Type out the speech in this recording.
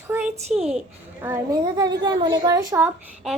হয়েছি। আর মেধা তালিকায় মনে করো সব।